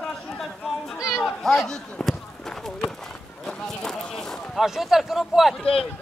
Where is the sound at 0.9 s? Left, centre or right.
Centre.